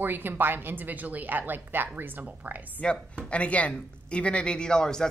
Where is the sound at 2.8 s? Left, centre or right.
Left.